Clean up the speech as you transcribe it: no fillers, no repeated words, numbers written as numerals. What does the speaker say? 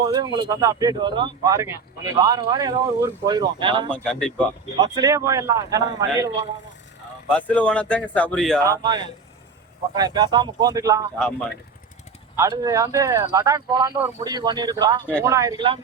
போது உங்களுக்கு வந்து அப்டேட் வரும் பாருங்க. வாரம் வாரம் ஏதோ ஒரு ஊருக்கு போயிடுவோம். ஆமா, கண்டிப்பா. பஸ்லயே போயிடலாம், ஏன்னா வண்டியில போகாம. பஸ்ல போனா தாங்க சௌகரியம். ஆமாங்க, பேசாம உட்காந்துக்கலாம். ஆமா. அடுத்து வந்து லடாக் போலான்னு ஒரு முடிவு பண்ணிருக்கிறோம். 3000 கிலோமீட்டர்.